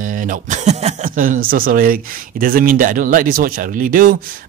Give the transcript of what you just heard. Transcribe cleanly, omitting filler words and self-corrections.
No. So sorry, it doesn't mean that I don't like this watch, I really do.